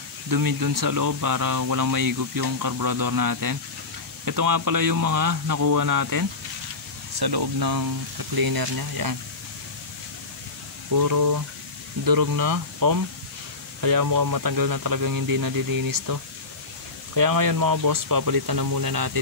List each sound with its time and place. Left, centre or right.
0.3 s speech: right
10.9 s speech: right